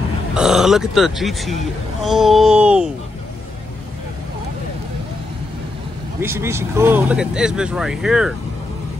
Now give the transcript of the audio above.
Look at the GT. Oh. Mitsubishi cool. Look at this bitch right here.